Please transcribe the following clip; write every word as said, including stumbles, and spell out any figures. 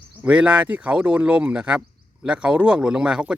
เวลาที่เขาโดนลมนะครับ และเขาร่วงหล่นลงมาเขาก็